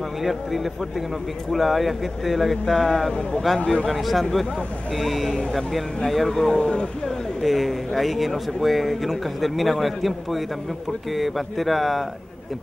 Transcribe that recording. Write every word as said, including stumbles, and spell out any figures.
Familiar terrible fuerte que nos vincula a varias gente de la que está convocando y organizando esto, y también hay algo eh, ahí que no se puede, que nunca se termina con el tiempo, y también porque Pantera en